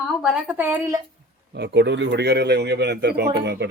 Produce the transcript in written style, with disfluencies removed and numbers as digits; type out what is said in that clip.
ನಾವು ಬರಾಕ ತಯಾರಿಲ್ಲ. ಕೊಡೂಲಿ ಹುಡುಗರೆಲ್ಲ ಇವಂಗೆ ಬಂತ.